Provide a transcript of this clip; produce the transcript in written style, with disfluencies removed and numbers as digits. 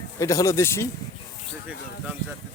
এটা হলো দেশি।